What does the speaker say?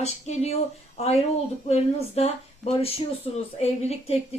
Aşk geliyor. Ayrı olduklarınızda barışıyorsunuz. Evlilik teklifi.